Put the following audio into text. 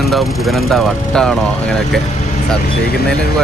എന്താവും, ഇവനെന്താ വട്ടാണോ അങ്ങനെയൊക്കെ സംശയിക്കുന്നതിന്.